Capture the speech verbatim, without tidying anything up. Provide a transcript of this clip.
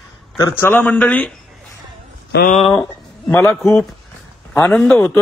तर चला मंडळी, अं, मला खूप आनंद होतो.